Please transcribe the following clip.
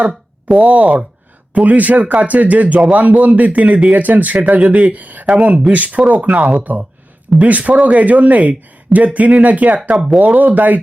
পর পুলিশের কাছে যে জবানবন্দি তিনি দিয়েছেন সেটা যদি এমন বিস্ফোরক না হতো। বিস্ফোরক এজন্যেই যে তিনি নাকি একটা বড় দায়িত্ব।